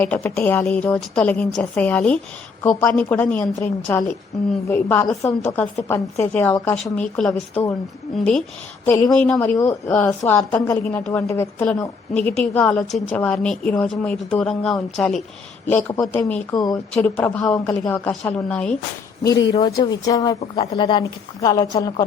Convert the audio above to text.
బయట పెట్టేయాలి. ఈరోజు తొలగించేసేయాలి. కోపాన్ని కూడా నియంత్రించాలి. భాగస్వామితో కలిసి పనిచేసే అవకాశం మీకు లభిస్తూ ఉంది. తెలివైన మరియు స్వార్థం కలిగినటువంటి వ్యక్తులను, నెగిటివ్గా ఆలోచించే వారిని ఈరోజు మీరు దూరంగా ఉంచాలి. లేకపోతే మీకు చెడు ప్రభావం కలిగే అవకాశాలు ఉన్నాయి. మీరు ఈరోజు విజయం వైపు కదలడానికి ఎక్కువగా ఆలోచనలు.